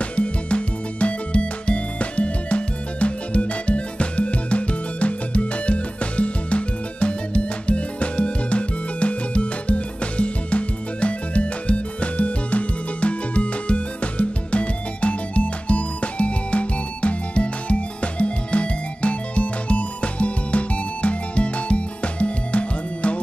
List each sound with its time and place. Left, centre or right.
0.0 s music: left